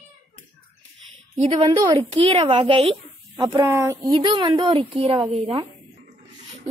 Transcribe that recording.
இது வந்து ஒரு கீரை வகை. அப்புறம் இது வந்து ஒரு கீரை வகை தான்.